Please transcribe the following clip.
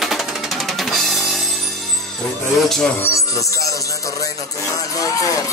38. Los Caros, Neto Reyno, qué mal, loco.